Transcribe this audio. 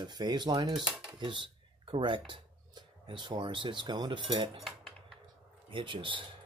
The phase line is correct as far as it's going to fit. It just